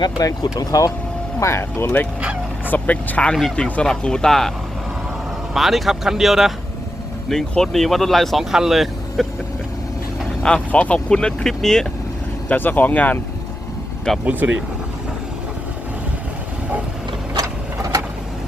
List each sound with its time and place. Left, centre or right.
0.0 s speech: left
1.4 s speech: left
2.6 s speech: left; by 4.5 s centre
5.5 s speech: centre
7.3 s speech: centre
10.4 s speech: centre
12.5 s speech: left
14.3 s speech: right
17.3 s a sound: right